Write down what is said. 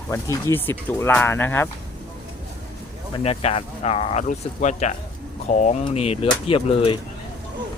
วันที่ 20 ตุลานะครับ บรรยากาศรู้สึกว่าจะของนี่เหลือเพียบเลย